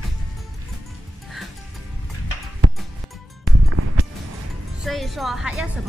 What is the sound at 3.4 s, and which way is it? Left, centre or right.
Music, right.